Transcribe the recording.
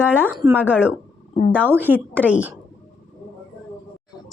ಮಗಳು ದೌಹಿತ್ರಿ.